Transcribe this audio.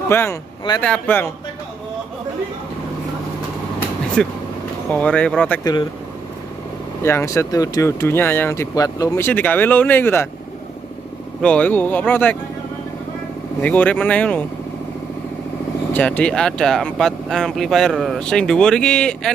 Bang, lete abang. Itu power Protek dulur. Yang studio dunia yang dibuat Lumi sih digawe lone iku ta. Lho, iku kok Protek. Niku urip meneh ngono. Jadi ada 4 amplifier. Sing dhuwur iki.